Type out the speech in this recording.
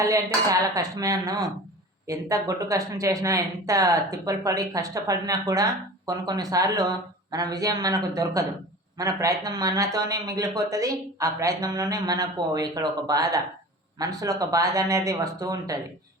అంటే చాలా కష్టమే అన్ను. ఎంత గొడ్డు కష్టం చేసినా, ఎంత తిప్పలు పడి కష్టపడినా కూడా కొన్ని కొన్నిసార్లు మన విజయం మనకు దొరకదు. మన ప్రయత్నం మనతోనే మిగిలిపోతుంది. ఆ ప్రయత్నంలోనే మనకు ఇక్కడ ఒక బాధ, మనసులో ఒక బాధ అనేది వస్తూ ఉంటుంది.